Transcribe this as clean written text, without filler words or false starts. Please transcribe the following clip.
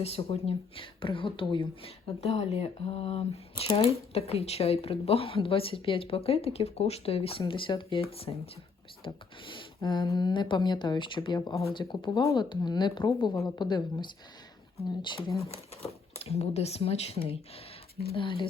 Сьогодні приготую. Далі чай, такий чай придбала, 25 пакетиків, коштує 85 центів. Ось так. Не пам'ятаю, щоб я в Алді купувала, тому не пробувала. Подивимось, чи він буде смачний. Далі.